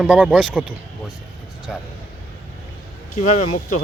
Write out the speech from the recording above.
বাবার বয়স কত? বয়স 4। কিভাবে মুক্ত?